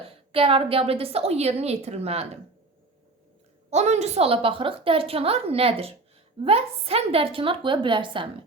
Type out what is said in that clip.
Qərarı qəbul edirsə, o yerinə yetirilməlidir. 10-cu suala baxırıq. Dərkənar nədir? Və sən dərkənar qoya bilərsənmi?